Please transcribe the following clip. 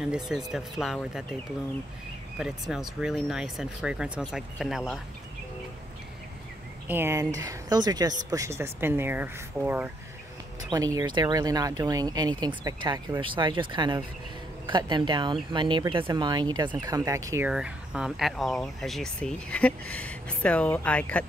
And this is the flower that they bloom, but it smells really nice and fragrant. Smells like vanilla. And those are just bushes that's been there for 20 years. They're really not doing anything spectacular, so I just kind of cut them down. My neighbor doesn't mind. He doesn't come back here at all, as you see. So I cut